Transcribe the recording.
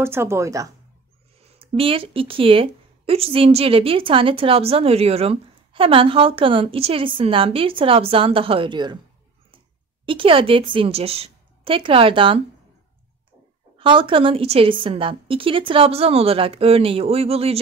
Orta boyda. 1, 2, 3 zincirle bir tane trabzan örüyorum. Hemen halkanın içerisinden bir trabzan daha örüyorum. 2 adet zincir. Tekrardan halkanın içerisinden ikili trabzan olarak örneği uygulayacağım.